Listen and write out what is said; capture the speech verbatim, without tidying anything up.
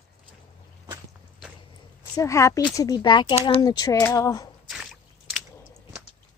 So happy to be back out on the trail.